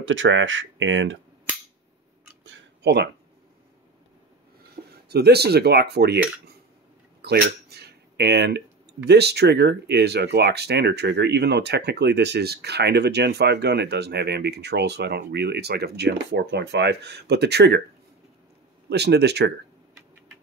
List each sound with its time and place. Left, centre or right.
0.0 s speech: right
2.4 s a sound: right
5.0 s speech: right
7.2 s speech: right
18.9 s speech: right